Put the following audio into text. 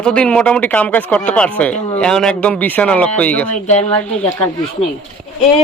এতদিন মোটামুটি কাম কাজ করতে পারছে, এখন একদম বিছানা লক্ষ্য হয়ে গেছে। ওই 1.5 মাস দিয়ে দেখার বিষ নেই।